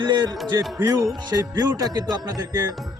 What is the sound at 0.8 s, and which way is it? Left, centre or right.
Speech, right.